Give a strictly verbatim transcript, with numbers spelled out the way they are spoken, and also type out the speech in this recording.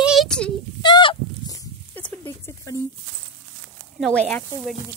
Hates it. Ah! That's what makes it funny. No, wait, actually, where did we